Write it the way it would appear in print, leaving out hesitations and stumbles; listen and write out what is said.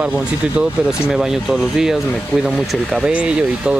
Barboncito y todo, pero sí me baño todos los días, me cuido mucho el cabello y todo.